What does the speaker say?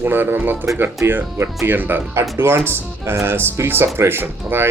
കാരണം നമ്മൾ അത്രയും കട്ട് ചെയ്യേണ്ട. Advance spill separation, അതായത്.